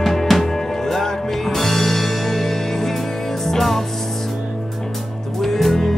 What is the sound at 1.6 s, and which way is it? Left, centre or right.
Music, centre.